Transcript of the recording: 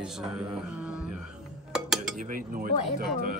Is, ja, je weet nooit of dat.